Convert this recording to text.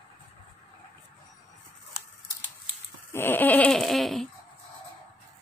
Ê.